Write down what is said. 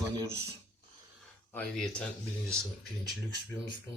Kullanıyoruz. Ayrıyeten birinci sınıf pirinç lüks bir musluğumuz.